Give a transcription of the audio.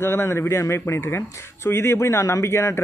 அதுக்காக தான் இந்த வீடியோ மேக் பண்ணிகிட்ருக்கேன். ஸோ இது எப்படி நான் நம்பிக்கையான